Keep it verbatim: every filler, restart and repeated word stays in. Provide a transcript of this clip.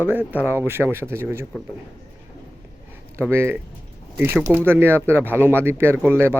হবে, তারা অবশ্যই আমার সাথে যোগাযোগ করবেন। তবে এইসব কবুতর নিয়ে আপনারা ভালো মাদি পেয়ার করলে বা।